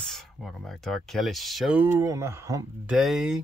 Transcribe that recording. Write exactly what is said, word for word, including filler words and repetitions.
Welcome back to R. Kelly Show on the hump day.